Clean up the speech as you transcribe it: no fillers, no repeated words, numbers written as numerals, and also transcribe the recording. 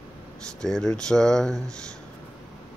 Standard size.